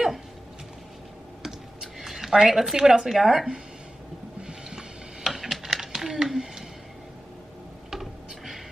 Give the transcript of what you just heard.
All right, let's see what else we got.